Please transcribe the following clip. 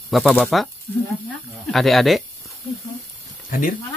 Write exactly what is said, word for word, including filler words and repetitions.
Bapak-bapak, adik-adik, hadir.